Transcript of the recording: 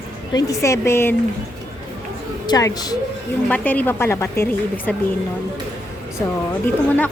27 charge. Yung battery ba pala, battery, ibig sabihin nun. So, dito muna.